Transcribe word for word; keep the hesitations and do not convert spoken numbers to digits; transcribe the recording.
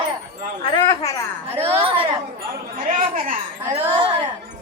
హరోహర. హరోహర. హరోహర. హరోహర.